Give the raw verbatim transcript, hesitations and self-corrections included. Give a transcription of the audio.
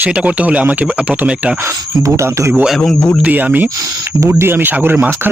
সেটা করতে হলে আমাকে প্রথমে একটা বুট আনতে হইব এবং বুট দিয়ে আমি বুট দিয়ে আমি সাগরের মাঝখানে।